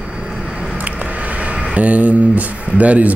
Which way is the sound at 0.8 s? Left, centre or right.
Right.